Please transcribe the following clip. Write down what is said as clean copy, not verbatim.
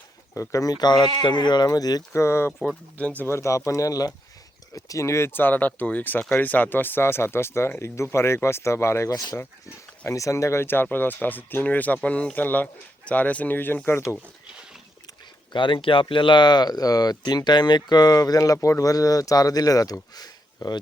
कमी काळात, कमी वेळामध्ये एक पोट त्यांचं भरतं. आपण यांना तीन वेळेस चारा टाकतो. एक सकाळी 7 वाजता, 7 वाजता, एक दुपार 1 वाजता, 12-1 वाजता आणि संध्याकाळी 4-5 वाजता, असं तीन वेळेस आपण त्यांना चाऱ्याचं नियोजन करतो. कारण की आपल्याला तीन टाईम एक त्यांना पोटभर चारा दिला जातो.